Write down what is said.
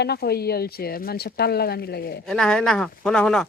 না হয়ে গেছে, মানুষের তাল লাগানি লাগে। এ না, এ না, শোনা শোনা।